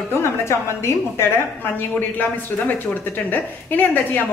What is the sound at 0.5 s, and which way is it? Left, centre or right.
Speech, left.